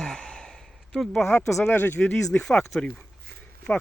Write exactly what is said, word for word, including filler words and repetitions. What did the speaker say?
Тут багато залежить від різних факторів.